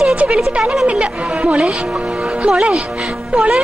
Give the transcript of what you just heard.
ചേച്ചി വിളിച്ചിട്ട് അനങ്ങുന്നില്ല. മോളെ, മോളെ, മോളെ.